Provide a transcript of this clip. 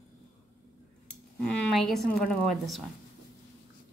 I guess I'm going to go with this one.